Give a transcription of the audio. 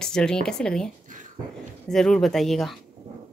जल रही हैं, कैसी लग रही हैं ज़रूर बताइएगा।